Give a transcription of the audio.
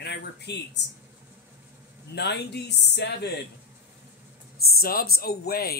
And I repeat, 97 subs away.